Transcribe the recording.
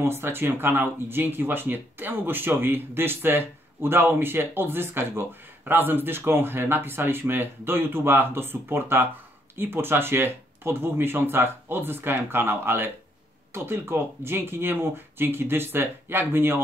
Straciłem kanał i dzięki właśnie temu gościowi, Dyszce, udało mi się odzyskać go. Razem z Dyszką napisaliśmy do YouTube'a, do supporta i po czasie, po 2 miesiącach odzyskałem kanał, ale to tylko dzięki niemu, dzięki Dyszce. Jakby nie